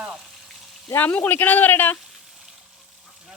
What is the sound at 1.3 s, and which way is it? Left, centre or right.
Speech, left.